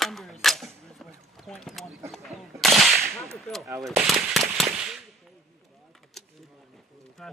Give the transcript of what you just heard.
Under a second. Yours was 0.1 over. Alice.